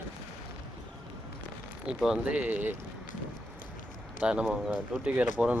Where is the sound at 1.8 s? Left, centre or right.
Centre.